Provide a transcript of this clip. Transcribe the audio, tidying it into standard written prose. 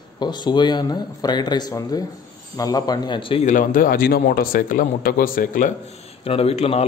இப்போ சுவையான fried rice வந்து நல்லா பண்ணியாச்சு. இதில் வந்து அஜினோமோட்டோ சேர்க்கல, முட்டைக்கோஸ் சேர்க்கல. என்னோடய வீட்டில் 4